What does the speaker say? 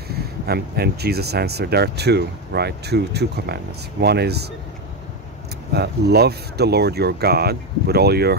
And Jesus answered, there are two, right? Two commandments. One is love the Lord your God with all your